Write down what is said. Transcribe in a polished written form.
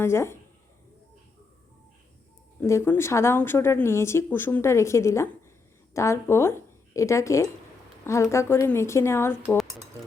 যায়। দেখুন, সাদা অংশটা নিয়েছি, কুসুমটা রেখে দিলাম। তারপর এটাকে হালকা করে মেখে নেওয়ার পর।